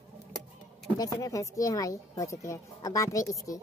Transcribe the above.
देख सकते हैं फ्रेंड्स कि ये हमारी हो चुकी है। अब बात रही इसकी।